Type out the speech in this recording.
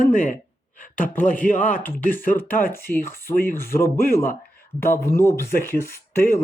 Мене та плагіат в дисертаціях своїх зробила, давно б захистила.